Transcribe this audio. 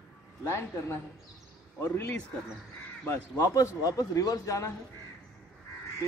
Land करना है और रिलीज करना है, बस। वापस वापस रिवर्स जाना है।